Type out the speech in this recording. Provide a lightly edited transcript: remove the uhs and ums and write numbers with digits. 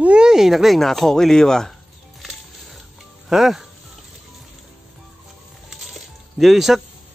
ยนักเลงหนาคอกอีหลีว่ะ ฮะ เดี๋ยวอีกสัก